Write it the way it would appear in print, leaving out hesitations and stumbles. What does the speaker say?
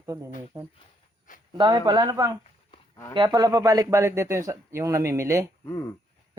Ito, linisan. Ang dami pala, no, pang? Kaya pala pabalik-balik dito yung namimili.